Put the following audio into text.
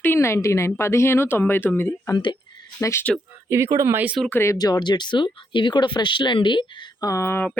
1599, 1599 అంతే. నెక్స్ట్ ఇవి కూడా మైసూర్ క్రేప్ జార్జెట్స్. ఇవి కూడా ఫ్రెష్లండి.